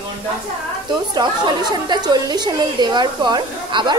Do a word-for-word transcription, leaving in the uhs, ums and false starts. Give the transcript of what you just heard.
তো স্টক সলিউশনটা চল্লিশ এমএল দেওয়ার পর আবার।